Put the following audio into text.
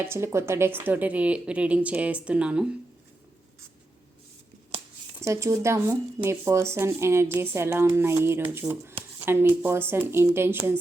Actually కొత్త dex తోటి reading చేస్తున్నాను. సో చూద్దాము మీ పర్సన్ ఎనర్జీస్ ఎలా ఉన్నాయి ఈరోజు and me person intentions.